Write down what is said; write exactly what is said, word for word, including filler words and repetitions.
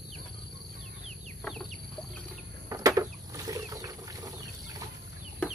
(no speech)